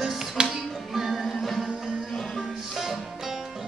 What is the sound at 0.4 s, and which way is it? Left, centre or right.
Music, right.